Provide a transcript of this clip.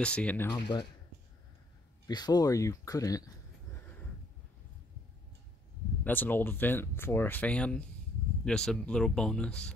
To see it now, but before you couldn't. That's an old vent for a fan. Just a little bonus.